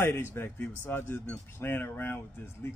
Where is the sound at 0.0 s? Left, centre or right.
Left.